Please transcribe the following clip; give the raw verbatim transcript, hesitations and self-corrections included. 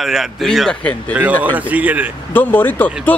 Linda gente, linda Pero ahora gente. Sigue el, Don Boreto, todo.